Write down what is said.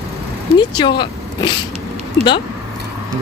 Нічого. Да?